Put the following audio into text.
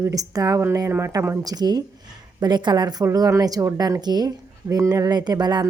విడుస్తూ ఉన్నాయన్నమాట మంచుకి. భలే కలర్ఫుల్గా ఉన్నాయి చూడడానికి. వెన్నెలలు అయితే భలే.